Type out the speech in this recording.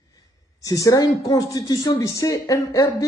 Ce sera une constitution du CNRD.